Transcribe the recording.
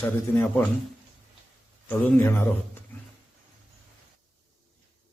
अशा रीतीने आपण तळून घेणार आहोत.